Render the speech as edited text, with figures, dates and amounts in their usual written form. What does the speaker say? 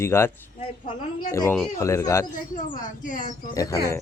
গাছ এবং ফলের গাছ এখানে।